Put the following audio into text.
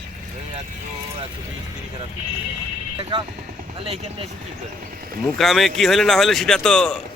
100, 120, 30 এরকম বিক্রি হয়। তাহলে এখানে এসে কি করবে? মুকামে কি হলে না হলে সেটা তো।